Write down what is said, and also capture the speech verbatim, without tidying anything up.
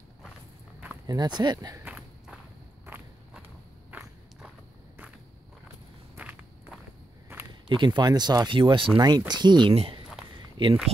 And that's it. You can find this off U S nineteen in